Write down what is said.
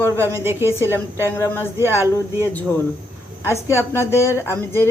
পর্বে আমি দেখিয়েছিলাম ট্যাংরা মাছ দিয়ে আলু দিয়ে ঝোল। আজকে আপনাদের আমি যে